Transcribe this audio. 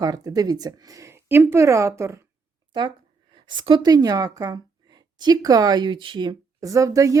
Карти. Дивіться, імператор, так, скотиняка, тікаючи, завдає.